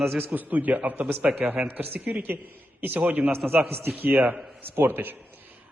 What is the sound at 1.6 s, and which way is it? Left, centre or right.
Speech, right.